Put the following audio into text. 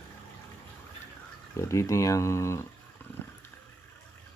Jadi ini yang